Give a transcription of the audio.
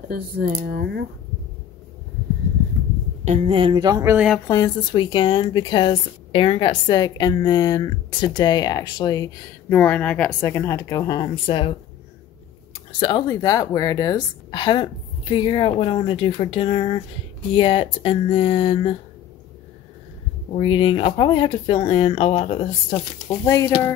Zoom. And then we don't really have plans this weekend because Aaron got sick, and then today actually Nora and I got sick and had to go home. So I'll leave that where it is. I haven't figured out what I want to do for dinner yet, and then reading. I'll probably have to fill in a lot of this stuff later.